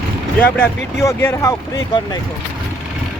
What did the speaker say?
જે આપણે પીટીઓ ગેર હાવ ફ્રી કરી નાખ્યો.